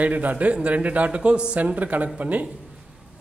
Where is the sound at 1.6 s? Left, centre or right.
Right.